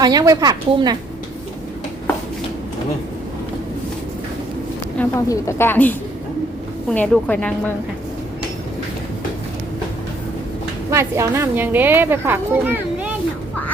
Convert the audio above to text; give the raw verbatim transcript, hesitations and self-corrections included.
เอายังไปผักพุ่มนะ เอาไหม เอาพอหิวตะกร้านี่ พวกนี้ดูคอยนั่งเมืองค่ะ ว่าสิเอาน้ำยังเด้ไปผักคุ้ม น้ำเล่น